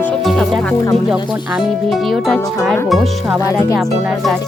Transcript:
এটা করলে যখন আমি ভিডিওটা ছাড়বো সবার আগে আপনার কাছে।